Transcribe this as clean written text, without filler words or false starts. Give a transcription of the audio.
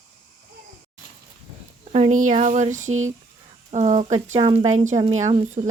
आणि यावर्षी कच्च्या आंब्यांची आम्ही आमसुला.